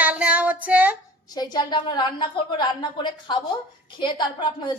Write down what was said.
চাল নেওয়া হচ্ছে, সেই চালটা আমরা রান্না করব, রান্না করে খাবো, খেয়ে তারপর আপনাদের।